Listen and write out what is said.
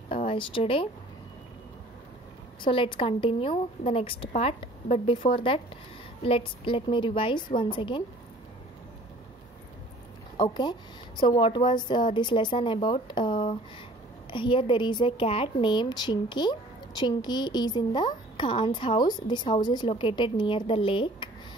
Yesterday. So let's continue the next part, but before that, let me revise once again. Okay, so what was this lesson about? Here there is a cat named Chinky. Chinky is in the Khan's house. This house is located near the lake.